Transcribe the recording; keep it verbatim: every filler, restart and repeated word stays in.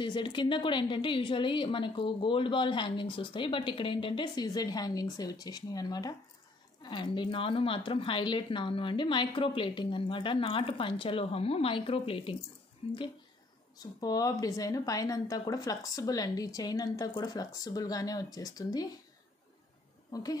CZ కింద కూడా ఏంటంటే యూజువల్లీ మనకు gold ball hangings వస్తాయి, బట్ ఇక్కడ ఏంటంటే సీజెడ్ హ్యాంగింగ్స్ వచ్చేసినాయి అనమాట. అండ్ నాను మాత్రం హైలైట్ నాను అండి, మైక్రో ప్లేటింగ్ అనమాట, నాటు పంచలోహము micro plating. Okay, super design. పైన అంతా కూడా ఫ్లెక్సిబుల్ అండి, చైన్ అంతా కూడా ఫ్లెక్సిబుల్గానే వచ్చేస్తుంది. ఓకే.